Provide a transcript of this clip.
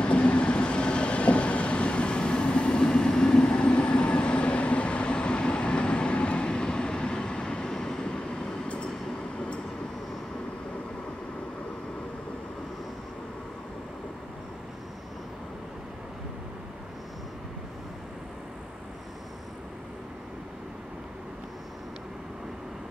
(no speech)